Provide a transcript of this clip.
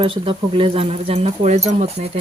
सुद्धा फुगल्या जाणार. ज्यांना पोळ्या जमत नाही.